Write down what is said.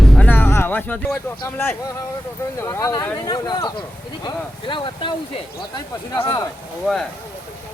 અને આ આવાસમાંથી હોય ટોકામાં લાય. ટોકામાં નહીં નાખો. પેલા વતાવું છે. વતાઈ પછી નાખો. ઓવે.